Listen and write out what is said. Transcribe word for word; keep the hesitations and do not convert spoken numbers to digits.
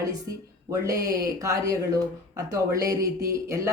ಅಳಿಸಿ ಒಳ್ಳೆಯ ಕಾರ್ಯಗಳು ಅಥವಾ ಒಳ್ಳೆಯ ರೀತಿ ಎಲ್ಲ.